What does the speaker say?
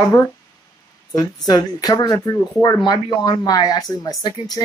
So the covers I pre-recorded might be on my second channel.